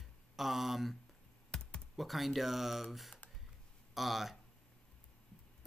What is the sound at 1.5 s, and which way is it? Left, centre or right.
Computer keyboard, left.